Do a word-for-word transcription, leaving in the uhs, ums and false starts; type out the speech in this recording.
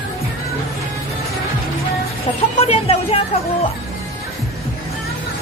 자, 턱걸이 한다고 생각하고.